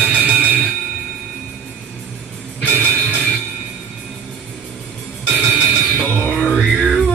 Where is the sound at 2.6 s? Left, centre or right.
Left.